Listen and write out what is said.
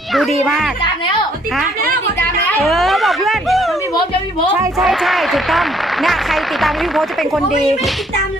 ดูดีมาก ติดตามแล้ว ฮะ ติดตามแล้ว เออบอกเพื่อน เจ้าพี่ภพเจ้าพี่ภพ ใช่ใช่ใช่ถูกต้องเนี่ยใครติดตามพี่โพสจะเป็นคนดี ติดตาม